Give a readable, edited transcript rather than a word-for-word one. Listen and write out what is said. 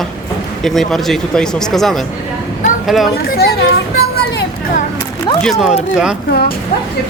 Jak najbardziej tutaj są wskazane. Hello. Mała rybka. Gdzie jest mała rybka?